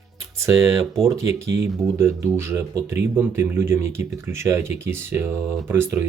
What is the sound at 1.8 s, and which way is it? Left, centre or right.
Speech, centre.